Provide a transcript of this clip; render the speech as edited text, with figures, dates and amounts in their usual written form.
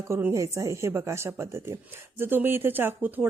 करून घ्यायचा आहे. हे बघा, अशा पद्धतीने. जर तुम्ही इथे चाकू थोडा